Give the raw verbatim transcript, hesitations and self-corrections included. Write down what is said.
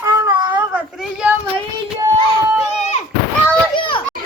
મારો ભત્રીજો મરી ગયો.